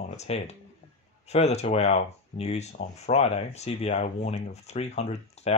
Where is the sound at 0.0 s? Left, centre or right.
Left.